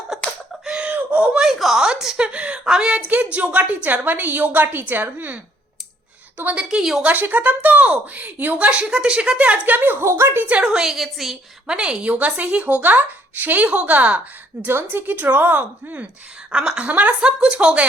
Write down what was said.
ও মাই god, আমি আজকে yoga teacher, মানে যোগা টিচার। তোমাদেরকে যোগা শেখাতাম তো, যোগা শেখাতে শেখাতে আজকে আমি হোগা টিচার হয়ে গেছি। মানে যোগা সে হি হোগা, সেই হোগা, don't take it wrong. हमारा सब कुछ हो गया।